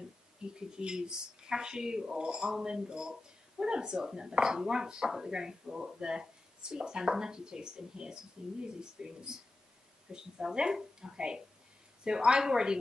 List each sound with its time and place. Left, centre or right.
0.6 s speech: centre